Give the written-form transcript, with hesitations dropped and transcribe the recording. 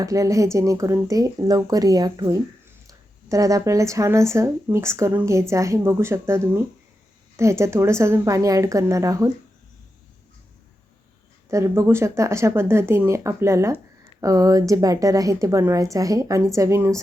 टाकलेलं आहे, जेणेकरून ते लवकर रिॲक्ट होईल. तर आता आपल्याला छान असं मिक्स करून घ्यायचं आहे. बघू शकता तुम्ही. तर ह्याच्यात थोडंसं अजून पाणी ॲड करणार आहोत. तर बघू शकता, अशा पद्धतीने आपल्याला जे बॅटर आहे ते बनवायचं आहे आणि चवीनुसार.